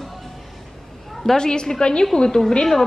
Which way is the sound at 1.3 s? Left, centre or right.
Centre.